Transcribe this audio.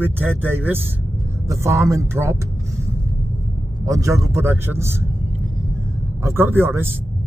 With Ted Davis, the farming prop on Jungle Productions. I've got to be honest,